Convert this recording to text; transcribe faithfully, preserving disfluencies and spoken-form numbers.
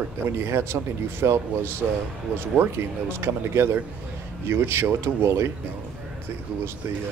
When you had something you felt was, uh, was working, that was coming together, you would show it to Wooly, you know, the, who was the, uh,